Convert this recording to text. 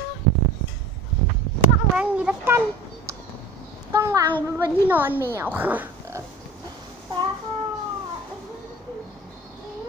กล้องวางนี้ละกัน กล้องวางไว้บนที่นอนแมว ป้าค่ะ